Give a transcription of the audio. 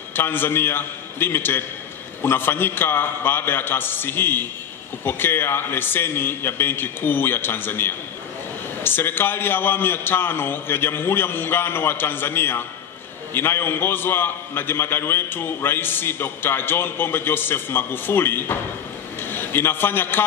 Tanzania Limited kunafanyika baada ya taasisi hii kupokea leseni ya Benki Kuu ya Tanzania. Serikali ya awamu ya tano ya Jamhuri ya Muungano wa Tanzania inayoongozwa na jemadari wetu Rais Dr. John Pombe Joseph Magufuli inafanya